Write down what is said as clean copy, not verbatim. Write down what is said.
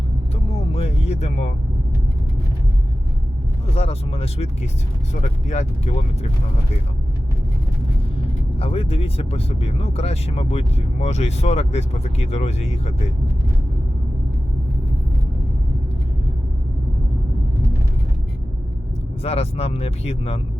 Тому ми їдемо. Ну, зараз у мене швидкість 45 км на годину. А ви дивіться по собі. Ну, краще, мабуть, може і 40 десь по такій дорозі їхати. Зараз нам необхідно.